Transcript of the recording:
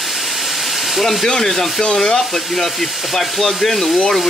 What I'm doing is I'm filling it up, but you know, if I plugged in, the water would